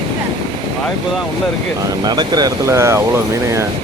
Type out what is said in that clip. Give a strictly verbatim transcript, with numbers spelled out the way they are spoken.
வாய்ப்பு தான் உள்ளே இருக்கு. நாங்கள் நடக்கிற இடத்துல அவ்வளோ மீனுங்க.